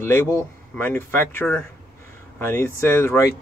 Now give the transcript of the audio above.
Label, manufacturer, and it says right